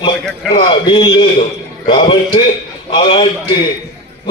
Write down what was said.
మాకెక్కడ వీలు లేదు. కాబట్టి అలాంటి.